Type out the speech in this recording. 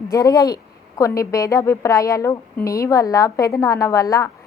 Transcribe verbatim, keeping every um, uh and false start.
జరిగాయి. కొన్ని భేదాభిప్రాయాలు నీ వల్ల, పెదనాన్న వల్ల.